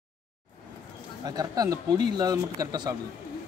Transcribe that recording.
அது கரெக்டாக அந்த பொடி இல்லாத மட்டும் கரெக்டாக சாப்பிடுது.